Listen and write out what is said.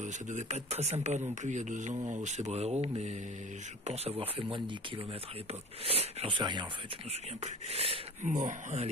Ça devait pas être très sympa non plus il y a 2 ans au Cebreiro, mais je pense avoir fait moins de 10 km à l'époque. J'en sais rien en fait, je me souviens plus. Bon, allez.